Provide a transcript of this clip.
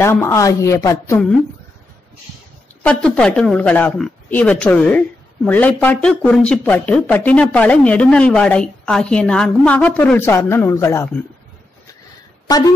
ஆகிய 10 பத்துப்பாட்டு நூல்களாகும். இவற்றுள் முல்லைப்பாட்டு, குறிஞ்சிப்பாட்டு, பட்டினப்பாலை, நெடுநல்வாடை ஆகிய 4 அகப்பொருள் சார்ந்த நூல்களாகும்.